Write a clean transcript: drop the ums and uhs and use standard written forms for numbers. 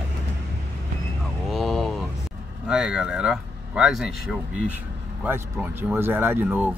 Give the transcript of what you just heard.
Aí, galera, ó, quase encheu o bicho. Quase prontinho, vou zerar de novo.